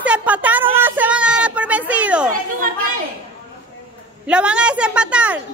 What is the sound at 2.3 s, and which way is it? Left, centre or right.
Children playing, right.